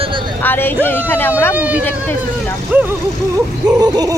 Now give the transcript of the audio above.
আর এই যে এইখানে আমরা মুভি দেখতে এসেছিলাম।